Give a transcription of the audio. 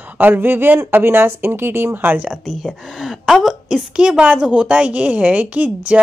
और विवियन अविनाश इनकी टीम हार जाती है। अब इसके बाद होता ये है कि